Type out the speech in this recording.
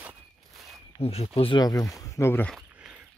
Także pozdrawiam. Dobra.